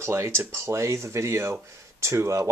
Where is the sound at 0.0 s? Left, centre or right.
Right.